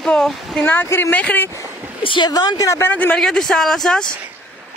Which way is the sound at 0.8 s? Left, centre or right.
Left.